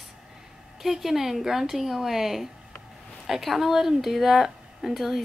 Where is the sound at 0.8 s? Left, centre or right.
Centre.